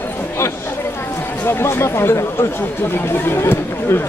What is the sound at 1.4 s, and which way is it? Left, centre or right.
Speech, left.